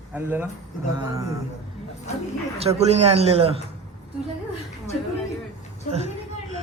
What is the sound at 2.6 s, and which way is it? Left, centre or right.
A man's voice, centre.